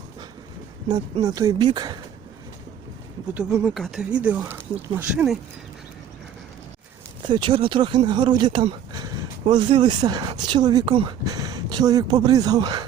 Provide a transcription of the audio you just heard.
На той бік. Буду вимикати відео, тут машини. Це вчора трохи на городі там возилися з чоловіком. Чоловік побризгав.